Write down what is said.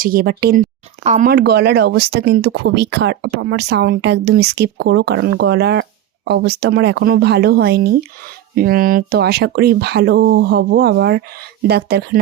এবার 10। আমার গলার অবস্থা কিন্তু খুবই খারাপ, আমার সাউন্ডটা একদম স্কিপ করো, কারণ গলার অবস্থা আমার এখনও ভালো হয়নি। তো আশা করি ভালো হব, আবার ডাক্তারখানা।